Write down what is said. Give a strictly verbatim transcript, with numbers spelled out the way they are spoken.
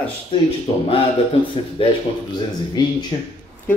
Bastante tomada, tanto cento e dez quanto duzentos e vinte.